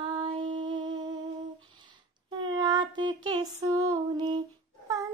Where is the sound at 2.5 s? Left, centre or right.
Centre.